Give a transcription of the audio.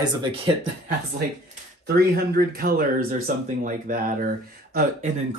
Of a kit that has like 300 colors or something like that, or an